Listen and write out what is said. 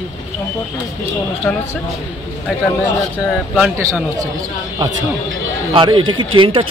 সম্পর্কে কিছু অনুষ্ঠান হচ্ছে, এটা মেন হচ্ছে প্লান্টেশন হচ্ছে কিছু। আচ্ছা, আর এটা কি ট্রেনটা?